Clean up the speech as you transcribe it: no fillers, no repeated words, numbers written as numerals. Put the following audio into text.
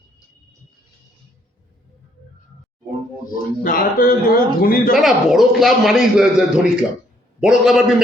না, আরেকটা ধোনির না না, বড় ক্লাব মানেই ধনী ক্লাব। বড় ক্লাব আপনি।